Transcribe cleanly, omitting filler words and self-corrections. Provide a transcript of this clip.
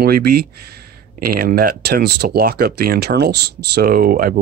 Be, and that tends to lock up the internals. So I